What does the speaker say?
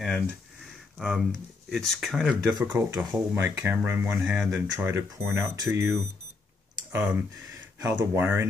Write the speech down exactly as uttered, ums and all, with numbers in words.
And um, it's kind of difficult to hold my camera in one hand and try to point out to you um, how the wiring.